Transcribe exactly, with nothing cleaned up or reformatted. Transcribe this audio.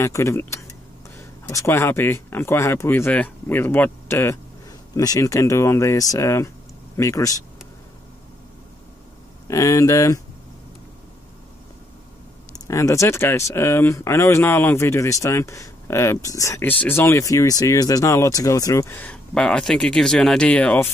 I could have. I was quite happy. I'm quite happy with uh, with what the machine can do on this uh, Micros. And um, and that's it, guys. Um, I know it's not a long video this time. Uh, it's, it's only a few E C Us. There's not a lot to go through, but I think it gives you an idea of.